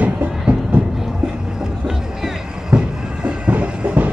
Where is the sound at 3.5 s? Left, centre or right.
Right.